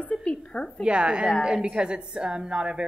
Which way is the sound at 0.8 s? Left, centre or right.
Right.